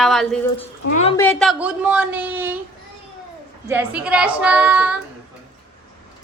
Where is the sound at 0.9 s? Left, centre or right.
Left.